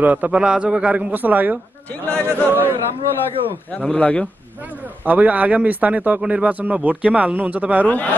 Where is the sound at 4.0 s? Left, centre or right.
Centre.